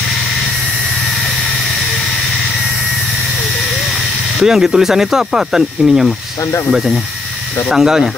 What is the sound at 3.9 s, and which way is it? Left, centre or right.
Speech, centre.